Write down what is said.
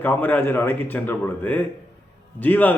காமராஜர் அழைத்து சென்ற பொழுது ஜீவா.